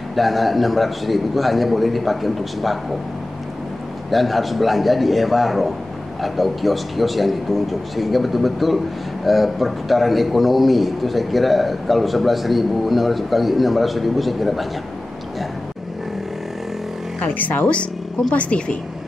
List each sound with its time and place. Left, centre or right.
0.1 s a man's voice: centre
4.1 s a man's voice: centre
17.2 s speech: left